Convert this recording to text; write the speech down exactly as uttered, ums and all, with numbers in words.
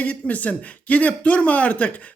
Gitmişsin. Gidip durma artık.